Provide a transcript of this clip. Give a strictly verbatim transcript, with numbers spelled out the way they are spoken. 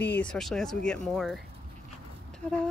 Especially as we get more. Ta-da!